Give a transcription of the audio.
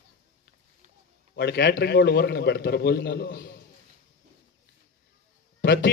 వాడు క్యాటరింగ్ వాళ్ళు ఊరకనే పెడతారు భోజనాలు. ప్రతి